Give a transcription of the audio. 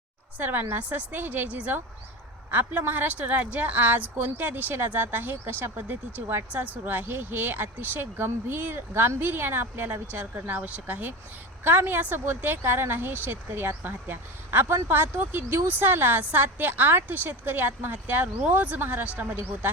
सर्वांना सस्नेह जय जिजाऊ. आपलं महाराष्ट्र राज्य आज कोणत्या दिशेला जात आहे, कशा पद्धतीची वाटचाल सुरू आहे, हे अतिशय गंभीर गांभीर्यानं आपल्याला विचार करणं आवश्यक आहे. का मी असं बोलते? कारण आहे शेतकरी आत्महत्या. आपण पाहतो की दिवसाला 7 ते 8 शेतकरी आत्महत्या रोज महाराष्ट्रामध्ये होत.